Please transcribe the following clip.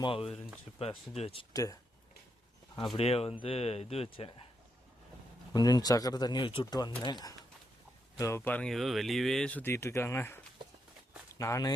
மாவு இருந்துச்சு, பிசைஞ்சு வச்சுட்டு அப்படியே வந்து இது வச்சேன். கொஞ்சம் சக்கரை தண்ணி வச்சு விட்டு வந்தேன். இதோ பாருங்க, இவ வெளியவே சுற்றிட்டு இருக்காங்க. நான்.